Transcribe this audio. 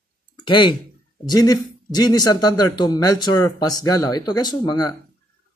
Okay. Jeannie Santander to Melchor Pasgalaw. Ito guys, oh, mga